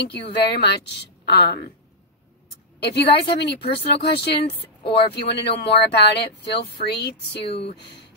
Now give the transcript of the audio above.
Thank you very much. If you guys have any personal questions or if you want to know more about it, feel free to